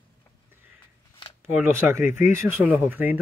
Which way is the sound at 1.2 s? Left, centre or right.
Centre.